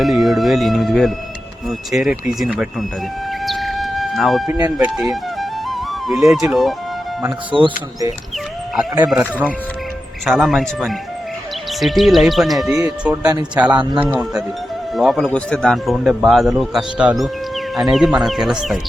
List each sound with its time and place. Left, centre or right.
0.0 s speech: centre
3.4 s music: centre
4.4 s music: centre
6.5 s speech: centre
7.5 s speech: right
8.7 s speech: centre
12.8 s speech: centre